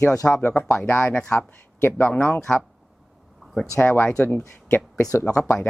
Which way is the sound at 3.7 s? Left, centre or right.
Left.